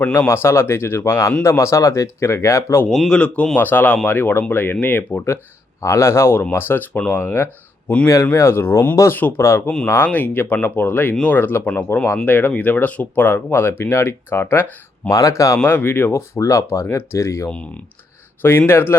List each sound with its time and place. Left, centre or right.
0.3 s speech: left
2.9 s speech: centre; by 5.2 s left
5.8 s speech: left
9.0 s speech: left
11.1 s speech: centre
11.3 s speech: left
15.1 s speech: left
15.6 s speech: left